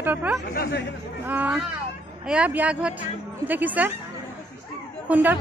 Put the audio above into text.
পৰা এয়া বিয়া ঘৰত দেখিছে সুন্দৰ।